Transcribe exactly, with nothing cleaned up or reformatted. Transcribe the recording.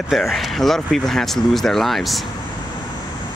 There, a lot of people had to lose their lives.